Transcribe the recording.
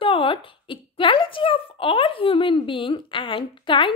Taught equality of all human beings and